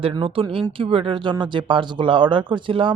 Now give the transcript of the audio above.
নতুন ইনকিউবেটরের জন্য যে পার্টসগুলো অর্ডার করছিলাম।